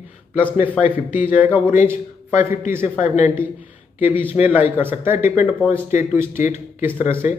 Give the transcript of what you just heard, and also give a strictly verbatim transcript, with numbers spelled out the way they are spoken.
Plus में five fifty जाएगा। वो range five fifty से फाइव नाइन्टी के बीच में लाई कर सकता है, depend upon state to state किस तरह से।